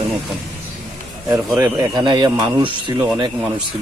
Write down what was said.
মতন। এরপরে এখানে মানুষ ছিল, অনেক মানুষ ছিল।